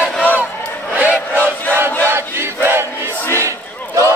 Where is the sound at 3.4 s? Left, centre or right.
Right.